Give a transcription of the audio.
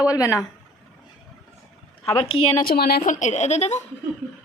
বলবে না। আবার কি এনেছো মানে এখন? দাদা।